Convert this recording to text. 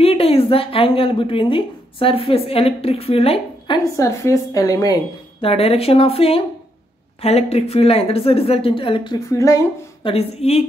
Theta is the angle between the surface electric field line and surface element. The direction of a electric field line, that is the resultant electric field line, that is E.